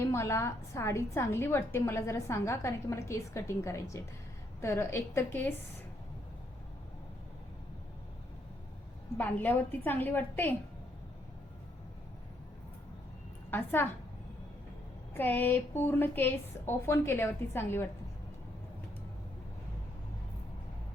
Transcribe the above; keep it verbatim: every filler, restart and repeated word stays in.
मला साडी चांगली वाटते, मला जरा सांगा, कारण की मला केस कटिंग करायचे आहेत. तर एकतर केस बांधल्यावरती चांगली वाटते असा काय पूर्ण केस ओपन केल्यावरती चांगली वाटते.